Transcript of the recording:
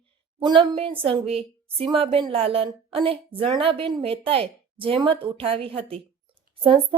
પૂનમબેન સંઘવી, સીમાબેન લાલન અને ઝરણાબેન મહેતાએ જહેમત ઉઠાવી હતી. સંસ્થા.